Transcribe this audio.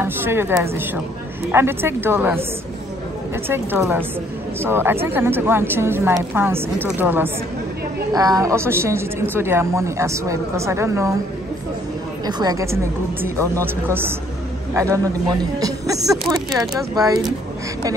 And show you guys the shop. And they take dollars. They take dollars. So I think I need to go and change my pounds into dollars. Also change it into their money as well, because I don't know if we are getting a good deal or not, because I don't know the money. So we are just buying.